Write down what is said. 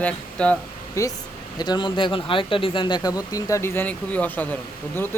একটা পিস। এটার মধ্যে এখন আরেকটা ডিজাইন দেখাবো। তিনটা ডিজাইনই খুবই অসাধারণ, তো দ্রুত।